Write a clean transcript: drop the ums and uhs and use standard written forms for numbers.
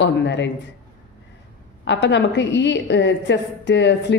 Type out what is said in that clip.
1.5 inch. അപ്പം നമുക്ക് ഈ ചെസ്റ്റ് സ്ലിറ്റ്.